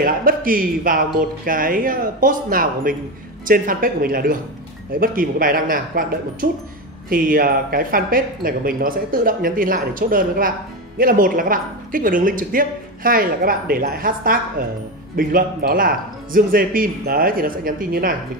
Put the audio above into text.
Lại bất kỳ vào một cái post nào của mình trên fanpage của mình là được. Đấy, bất kỳ một cái bài đăng nào, các bạn đợi một chút thì cái fanpage này của mình nó sẽ tự động nhắn tin lại để chốt đơn với các bạn. Nghĩa là một là các bạn kích vào đường link trực tiếp, hai là các bạn để lại hashtag ở bình luận đó là Dương Dê Pin. Đấy thì nó sẽ nhắn tin như này. Mình